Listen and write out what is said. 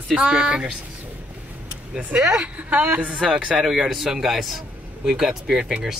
Let's do spirit fingers. This is how excited we are to swim, guys. We've got spirit fingers.